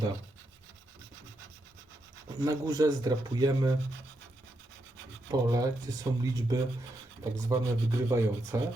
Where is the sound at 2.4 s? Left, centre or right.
Centre.